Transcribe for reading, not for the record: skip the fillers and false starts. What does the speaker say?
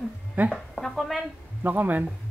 Eh? No comment. No comment.